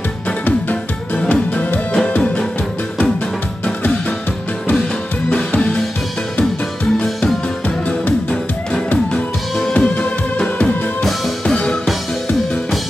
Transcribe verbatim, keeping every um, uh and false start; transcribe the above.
(no speech)